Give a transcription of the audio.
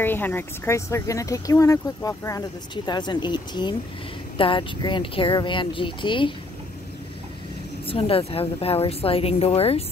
Henricks Chrysler, going to take you on a quick walk around of this 2018 Dodge Grand Caravan GT. This one does have the power sliding doors.